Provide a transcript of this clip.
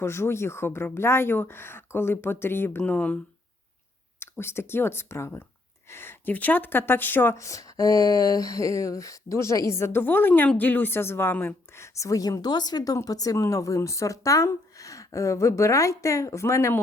Хожу їх, обробляю, коли потрібно. Ось такі от справи. Дівчатка, так що дуже із задоволенням ділюся з вами своїм досвідом по цим новим сортам. Вибирайте. В мене